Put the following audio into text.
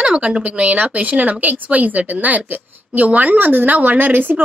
நம்ம கண்டுபிடிக்கணும். ஏன்னா கொஸ்டின்ல நமக்கு X Y Z தான் இருக்கு. இங்க 1 வந்ததுன்னா 1 ரெசிப்ரோக்கல்.